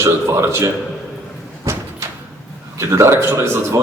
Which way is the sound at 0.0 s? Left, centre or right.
Right.